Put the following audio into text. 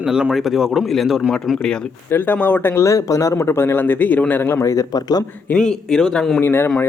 நல்ல மழை பதிவாகக்கூடும். இதில் எந்த ஒரு மாற்றமும் கிடையாது. டெல்டா மாவட்டங்களில் 16 மற்றும் 17ஆம் தேதி இரவு நேரங்களில் மழை எதிர்பார்க்கலாம். இனி 24 மணி நேரம் மழை.